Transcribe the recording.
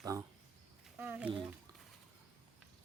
เอา เห็นแล้ว